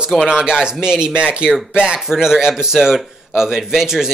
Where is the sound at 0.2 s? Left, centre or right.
Centre.